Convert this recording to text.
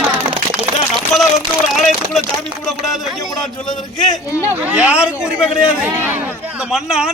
புரியுதா? நம்மள வந்து ஒரு ஆலயத்துக்குள்ள சாமி கூடக்கூடாது, வைக்க கூடாதுன்னு சொல்வதற்கு யாருக்கும் உரிமை கிடையாது. இந்த மண்ணை.